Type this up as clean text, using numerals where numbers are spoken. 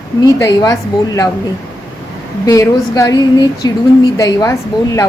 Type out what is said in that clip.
मी दैवास बोल लावले. बेरोजगारीने चिडून मी दैवास बोल लावले.